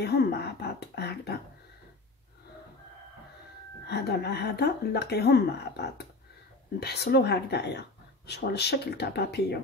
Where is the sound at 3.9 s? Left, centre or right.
Left.